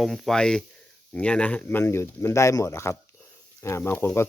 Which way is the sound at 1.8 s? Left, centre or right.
Left.